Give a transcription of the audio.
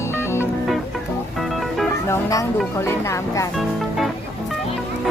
น้องนั่งดูเขาเล่นน้ำกัน